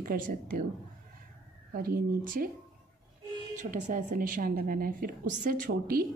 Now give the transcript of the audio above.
कर सकते हो। और ये नीचे छोटा सा ऐसा निशान लगाना है। फिर उससे छोटी।